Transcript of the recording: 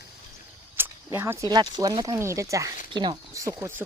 เดี๋ยวเฮาสิลัดสวนมาทางนี้เด้อจ้ะพี่น้องสุขุสุ